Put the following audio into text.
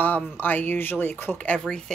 I usually cook everything.